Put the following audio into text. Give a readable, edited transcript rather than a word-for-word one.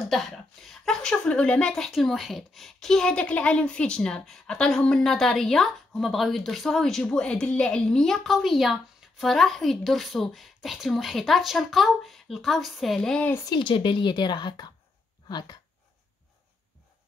الظهرة. راحوا شافوا العلماء تحت المحيط، كي هذاك العالم فيجنر عطالهم النظرية، هما بغاو يدرسوها ويجيبوا أدلة علمية قوية، فراحوا يدرسوا تحت المحيطات. شلقاو؟ لقاو سلاسل جبلية دايرة هكا هكا.